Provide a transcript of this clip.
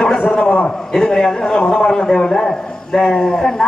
விட சிறந்த மதம் எதுவும் கிடையாது. அதனால மதம் மாறலாம் தேவையில்லை. இந்த.